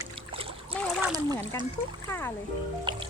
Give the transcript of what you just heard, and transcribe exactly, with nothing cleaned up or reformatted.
แม่ว่ามันเหมือนกันทุกท่าเลย